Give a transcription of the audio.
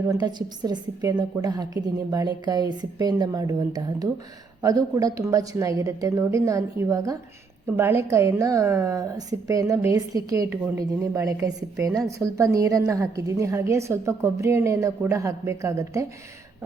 ಇರುವಂಥ ಚಿಪ್ಸ್ ರೆಸಿಪಿಯನ್ನು ಕೂಡ ಹಾಕಿದ್ದೀನಿ, ಬಾಳೆಕಾಯಿ ಸಿಪ್ಪೆಯಿಂದ ಮಾಡುವಂತಹದ್ದು. ಅದು ಕೂಡ ತುಂಬ ಚೆನ್ನಾಗಿರುತ್ತೆ. ನೋಡಿ, ನಾನು ಇವಾಗ ಬಾಳೆಕಾಯನ್ನು ಸಿಪ್ಪೆಯನ್ನು ಬೇಯಿಸಲಿಕ್ಕೆ ಇಟ್ಕೊಂಡಿದ್ದೀನಿ. ಬಾಳೆಕಾಯಿ ಸಿಪ್ಪೆಯನ್ನು ಸ್ವಲ್ಪ ನೀರನ್ನು ಹಾಕಿದ್ದೀನಿ. ಹಾಗೆ ಸ್ವಲ್ಪ ಕೊಬ್ಬರಿ ಎಣ್ಣೆಯನ್ನು ಕೂಡ ಹಾಕಬೇಕಾಗತ್ತೆ.